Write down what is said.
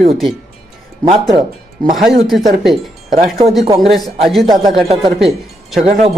होती. मात्र महायुतीतर्फे राष्ट्रवादी काँग्रेस अजितदादा गटातर्फे छगनराव.